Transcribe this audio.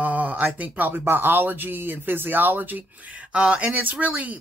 I think probably biology and physiology. And it's really